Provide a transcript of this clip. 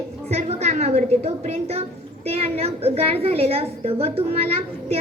सर्व कामावरती, तोपर्यंत ते अन्न गार झालेलं असतं व तुम्हाला ते.